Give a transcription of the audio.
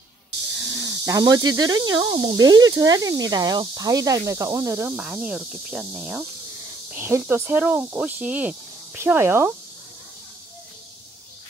나머지들은요, 뭐 매일 줘야 됩니다요. 바위달매가 오늘은 많이 이렇게 피었네요. 매일 또 새로운 꽃이 피어요.